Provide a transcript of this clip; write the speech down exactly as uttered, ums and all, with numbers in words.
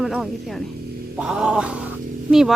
มันออกอยู่แถวนี้ ป้า มีบ่?